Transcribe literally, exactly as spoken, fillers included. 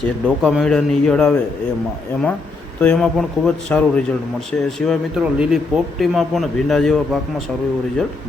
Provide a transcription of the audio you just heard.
જે ડોકા મયડાની ઈયળ આવે એમાં એમાં તો એમાં પણ ખૂબ જ સારું રિઝલ્ટ મળશે. એ સિવાય મિત્રો, લીલી પોપટીમાં પણ ભીંડા જેવા પાકમાં સારું એવું રિઝલ્ટ.